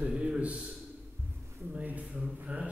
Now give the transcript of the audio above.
Here is made from ash.